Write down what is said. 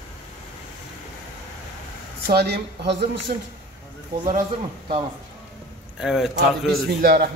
Salim, hazır mısın? Kollar hazır mı? Tamam. Evet, Hadi takıyoruz. Bismillahirrahmanirrahim.